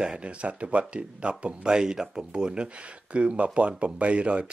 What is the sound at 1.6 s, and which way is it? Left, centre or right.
Speech, centre.